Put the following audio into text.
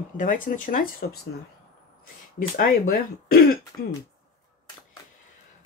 Давайте начинать, собственно. Без А и Б.